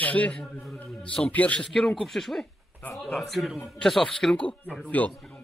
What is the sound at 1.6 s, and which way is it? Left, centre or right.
A man's voice, centre.